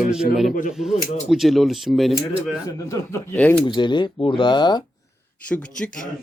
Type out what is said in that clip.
Oğlum benim. Güzel oğlum benim. En güzeli burada. Şu küçük.